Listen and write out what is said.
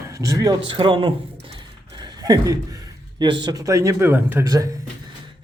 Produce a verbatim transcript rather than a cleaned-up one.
Drzwi od schronu. Jeszcze tutaj nie byłem, także.